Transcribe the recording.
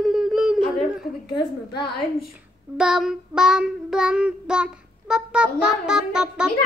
اضربكم بالجزمة بقى، امشوا. بام بام بام بام با با با با با با. مين؟